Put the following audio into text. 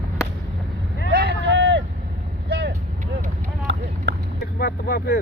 एक मर्तबा फिर।